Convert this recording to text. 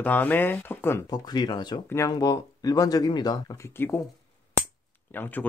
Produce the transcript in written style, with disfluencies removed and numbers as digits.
그 다음에 턱끈, 버클이라 하죠. 그냥 뭐 일반적입니다. 이렇게 끼고 양쪽을.